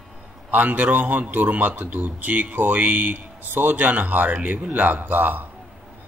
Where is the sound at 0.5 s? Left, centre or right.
Right.